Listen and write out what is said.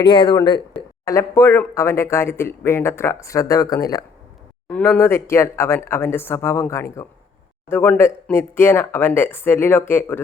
പേടിയായതുകൊണ്ട് പലപ്പോഴും അവന്റെ കാര്യത്തിൽ വേണ്ടത്ര ശ്രദ്ധ വെക്കുന്നില്ല. കണ്ണൊന്ന് തെറ്റിയാൽ അവൻ അവന്റെ സ്വഭാവം കാണിക്കും. അതുകൊണ്ട് നിത്യേന അവന്റെ സെല്ലിലൊക്കെ ഒരു.